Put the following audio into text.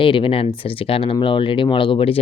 എരിവിനനുസരിച്ച്, കാരണം നമ്മൾ ഓൾറെഡി മുളക് പൊടി.